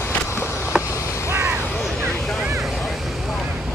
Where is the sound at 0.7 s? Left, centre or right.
Centre.